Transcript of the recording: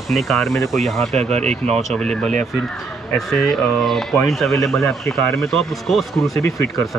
अपने कार में देखो यहाँ पे अगर एक नॉच अवेलेबल है या फिर ऐसे पॉइंट्स अवेलेबल है आपके कार में, तो आप उसको स्क्रू से भी फिट कर सकते।